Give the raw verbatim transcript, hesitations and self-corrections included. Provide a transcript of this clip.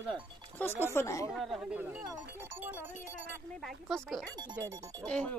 कसको फोन आयो? कसको? ए।